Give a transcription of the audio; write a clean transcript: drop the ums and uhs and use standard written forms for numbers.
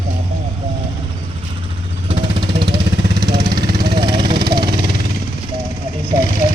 สามารถ ที่ ทั้งหลายด้วยกัน อานิสงส์ของ